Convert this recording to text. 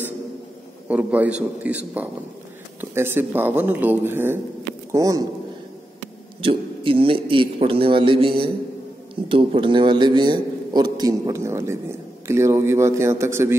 और 22 और 30 52। तो ऐसे 52 लोग हैं। कौन? जो इनमें एक पढ़ने वाले भी हैं, दो पढ़ने वाले भी हैं और तीन पढ़ने वाले भी हैं। क्लियर होगी बात यहाँ तक सभी?